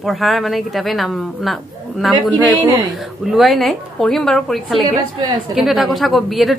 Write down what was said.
পঢ়াৰ মানে কিতাপে নাম গোন্ধ একো ওলোৱাই নাই। পঢ়িম বাৰু পৰীক্ষালৈকে। কিন্তু এটা কথা কওঁ, বিএডত।